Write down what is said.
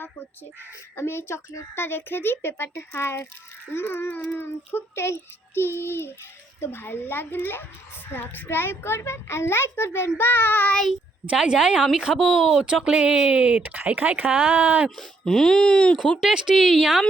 করছে। আমি এই চকলেটটা রেখে দিই, পেপারটা খাই। খুব টেস্টি। তো ভালো লাগলে সাবস্ক্রাইব করবেন আর লাইক করবেন। বাই। যাই যাই, আমি খাবো চকলেট। খাই খাই খাই। খুব টেস্টি, ইয়াম।